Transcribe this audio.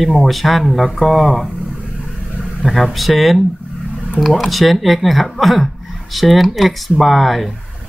Motion แล้วก็นะครับ change x นะครับ change x by